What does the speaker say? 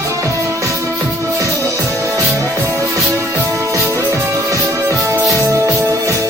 (no speech)